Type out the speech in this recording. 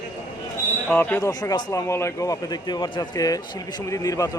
প্রিয় দর্শক, আসসালামু আলাইকুম। আপনি দেখতে পাচ্ছেন আজকে শিল্পী সমিতির নির্বাচন।